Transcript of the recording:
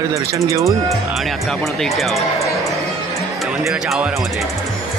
दर्शन घेऊन आणि आता आपण आता इथे आहोत त्या मंदिराच्या आवारामध्ये.